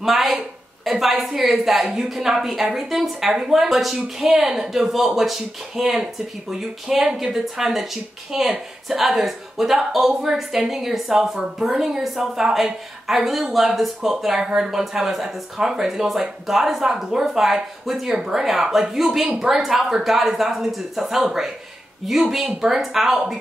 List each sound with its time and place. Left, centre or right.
0.0 s a woman's voice: centre